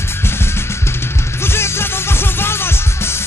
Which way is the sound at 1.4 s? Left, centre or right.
Left.